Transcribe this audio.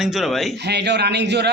জোড়া ভাই? হ্যাঁ, এটাও রানিং জোড়া।